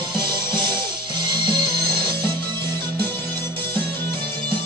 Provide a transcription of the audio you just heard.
(no speech)